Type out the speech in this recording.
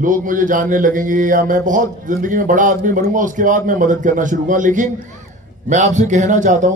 लोग मुझे जानने लगेंगे या मैं बहुत जिंदगी में बड़ा आदमी बनूंगा, उसके बाद मैं मदद करना शुरू करूंगा। लेकिन मैं आपसे कहना चाहता हूं।